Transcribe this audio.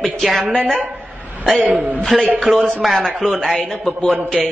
ប្រចាំណាណា អីភ្លេចខ្លួនស្មានតែខ្លួនឯងនឹងប្រពន្ធគេ។